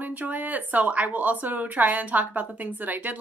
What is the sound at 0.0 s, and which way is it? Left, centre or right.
A woman's voice, right.